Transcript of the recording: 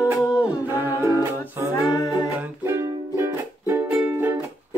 Outside.